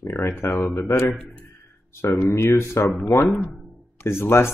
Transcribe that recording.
Let me write that a little bit better. So mu sub 1 is less